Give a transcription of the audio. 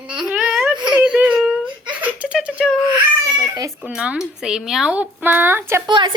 రావట్లేదు. చుచ్చు చుచ్చు చుచ్చు. పెట్టేసుకున్నాం సేమియా ఉప్మా. చెప్పు.